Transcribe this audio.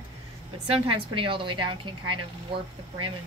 But sometimes putting it all the way down can kind of warp the brim and